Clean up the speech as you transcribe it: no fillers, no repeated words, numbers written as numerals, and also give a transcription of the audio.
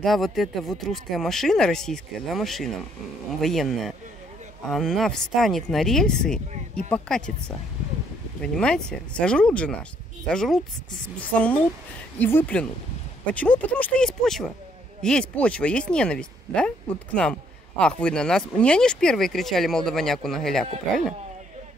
Да, вот эта вот русская машина, российская, да, машина военная, она встанет на рельсы и покатится. Понимаете? Сожрут же нас. Сожрут, сомнут и выплюнут. Почему? Потому что есть почва. Есть почва, есть ненависть, да, вот к нам. Ах, вы на нас. Не они ж первые кричали молдаваняку на голяку, правильно?